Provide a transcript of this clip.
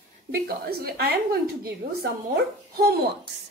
Because I am going to give you some more homeworks.